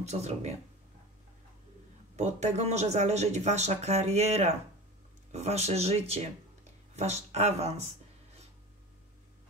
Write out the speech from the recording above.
Co zrobię? Bo od tego może zależeć wasza kariera, wasze życie, wasz awans.